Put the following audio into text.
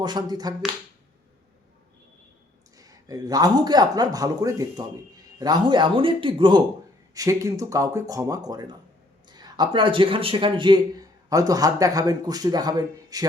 অশান্তি থাকবে। রাহুকে আপনার ভালো করে দেখতে হবে। রাহু এমন একটি গ্রহ, সে কিন্তু কাউকে ক্ষমা করে না। আপনারা যেখানে সেখানে যে হয়তো হাত দেখাবেন, কুষ্টি দেখাবেন, সে।